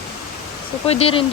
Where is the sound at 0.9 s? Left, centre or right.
Centre.